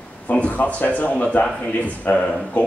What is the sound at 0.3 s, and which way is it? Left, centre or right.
Speech, left.